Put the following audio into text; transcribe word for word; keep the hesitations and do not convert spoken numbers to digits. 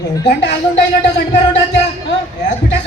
ಗಂಡ ಅಲ್ಲುಂಡ ಇಲ್ಲುಂಡ ಗಂಡ ಬೇರೆ ಉಂಡ ಅಂತ. ಅದ್ ಬಿಟ್ಟ.